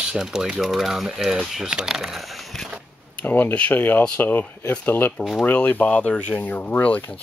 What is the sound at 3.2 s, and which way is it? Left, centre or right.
Speech, left.